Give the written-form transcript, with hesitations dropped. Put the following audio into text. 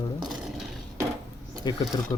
एकत्र करू.